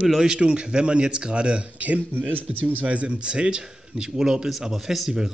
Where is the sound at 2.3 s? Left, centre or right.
Right.